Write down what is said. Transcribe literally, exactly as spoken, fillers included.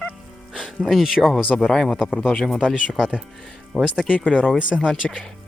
Ну нічого, забираємо та продовжуємо далі шукати. Ось такий кольоровий сигнальчик.